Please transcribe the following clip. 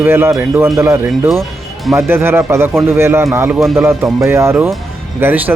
202, మధ్య ధర 11,496, గరిష్ట.